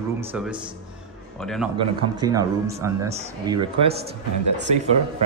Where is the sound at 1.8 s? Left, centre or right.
Centre.